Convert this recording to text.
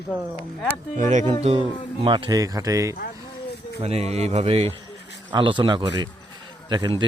এরা কিন্তু মাঠে ঘাটে মানে এইভাবে আলোচনা করে। দেখেন।